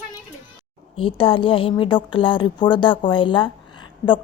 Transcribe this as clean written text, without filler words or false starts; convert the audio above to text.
इथं आली आहे मी डॉक्टरला रिपोर्ट दाखवायला.